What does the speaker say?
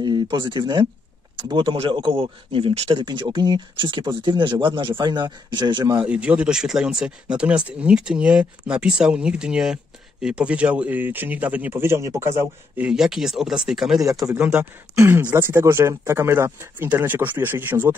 pozytywne. Było to może około, nie wiem, 4-5 opinii, wszystkie pozytywne, że ładna, że fajna, że ma diody doświetlające. Natomiast nikt nie napisał, nikt nie powiedział, czy nikt nawet nie powiedział, nie pokazał, jaki jest obraz tej kamery, jak to wygląda. Z racji tego, że ta kamera w internecie kosztuje 60 zł,